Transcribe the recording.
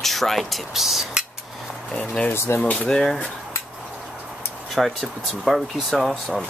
Tritips. And there's them over there. Tri-tip with some barbecue sauce on